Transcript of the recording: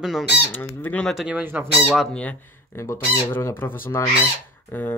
No, wyglądać to nie będzie na pewno ładnie, bo to nie jest zrobione profesjonalnie.